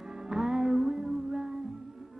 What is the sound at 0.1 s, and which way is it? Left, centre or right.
Music, centre.